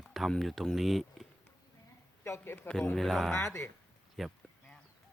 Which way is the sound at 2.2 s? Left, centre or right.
Left.